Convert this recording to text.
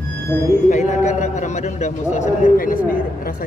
Kak Ina kan Ramadan udah mau selesai, menurut Kak Ina sendiri rasanya?